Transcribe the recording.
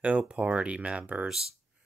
party members.